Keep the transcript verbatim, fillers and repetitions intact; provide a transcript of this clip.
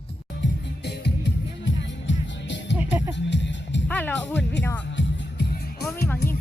พาเลาะวุ่นพี่น้อง ว่ามีหมังยิง.